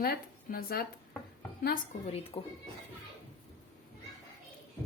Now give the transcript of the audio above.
Омлет назад на сковорідку.